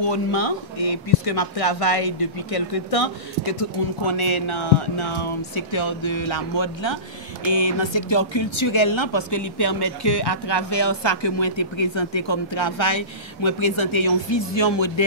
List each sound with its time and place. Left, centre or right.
0.0 s speech: left